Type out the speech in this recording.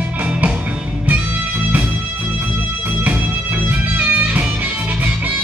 (no speech)